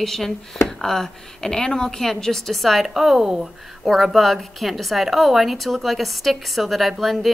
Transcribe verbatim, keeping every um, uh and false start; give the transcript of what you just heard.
Uh, an animal can't just decide, oh, or a bug can't decide, oh, I need to look like a stick so that I blend in.